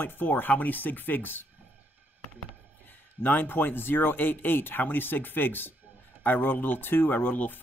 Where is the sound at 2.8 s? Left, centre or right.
Left.